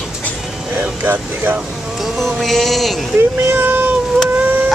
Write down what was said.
El castiga. Todo bien. Dime.